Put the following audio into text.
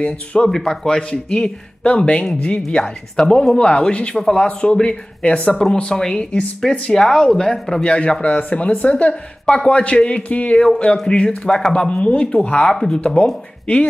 Sobre pacote e também de viagens, tá bom? Vamos lá, hoje a gente vai falar sobre essa promoção aí especial, né, para viajar para Semana Santa, pacote aí que eu acredito que vai acabar muito rápido, tá bom? E